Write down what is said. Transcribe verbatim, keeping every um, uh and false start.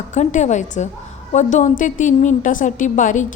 झाकण ठेवायचं व दोन ते तीन मिनिटासाठी बारीक.